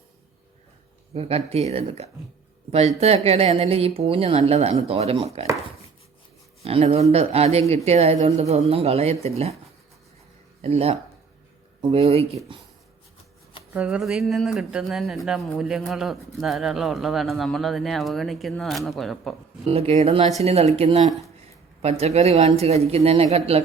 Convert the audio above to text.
Cut ചെയ്തെടുക്കാം. പഴുത്ത ചക്കയുടെ ആണെങ്കിലും ഈ പൂഞ്ഞ് നല്ലതാണ് തോരൻ വെക്കാൻ. ഞാനതുകൊണ്ട് ആദ്യം കിട്ടിയതായതുകൊണ്ട് ഇതൊന്നും കളയത്തില്ല, എല്ലാം ഉപയോഗിക്കും. പ്രകൃതിയിൽ നിന്ന് കിട്ടുന്നതിനെല്ലാം മൂല്യങ്ങൾ ധാരാളം ഉള്ളതാണ്. നമ്മളതിനെ അവഗണിക്കുന്നതാണ് കുഴപ്പം. കീടനാശിനി തളിക്കുന്ന പച്ചക്കറി വാങ്ങിച്ച് കഴിക്കുന്നതിനെക്കാട്ടിലൊക്കെ.